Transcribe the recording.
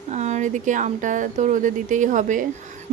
আর এদিকে আমটা তো রোদে দিতেই হবে।